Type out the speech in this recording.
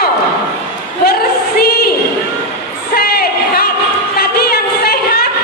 Bersih, sehat. Tadi yang sehat.